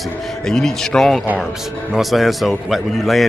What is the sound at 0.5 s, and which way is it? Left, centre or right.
A man's voice, centre.